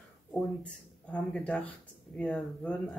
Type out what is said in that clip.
Und haben gedacht, wir würden